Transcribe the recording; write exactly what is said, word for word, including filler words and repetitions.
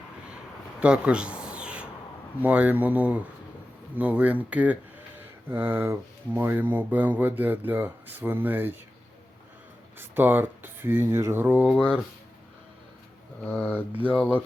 Також маємо но- новинки. Е, Маємо Б М В Д для свиней. Старт, фініш, гровер. Е, Для.